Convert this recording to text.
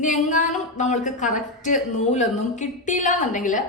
ഇനി എങ്ങാനും നമ്മൾക്ക് കറക്റ്റ് നൂലൊന്നും കിട്ടിയില്ല എന്നുണ്ടെങ്കിൽ